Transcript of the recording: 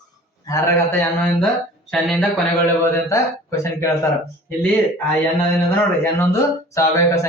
ಆರರ ಘಾತ ಎನ್ ಇಂದ ಸೊನ್ನೆಯಿಂದ ಕೊನೆಗೊಳ್ಳಬಹುದು ಅಂತ ಕ್ವಶನ್ ಕೇಳ್ತಾರ. ಇಲ್ಲಿ ಆ ಎನ್ ಅದೇನದ ನೋಡ್ರಿ, ಎನ್ ಒಂದು ಸ್ವಾಭಾವಿಕ.